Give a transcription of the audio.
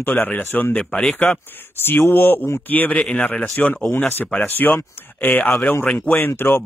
La relación de pareja. Si hubo un quiebre en la relación o una separación, habrá un reencuentro.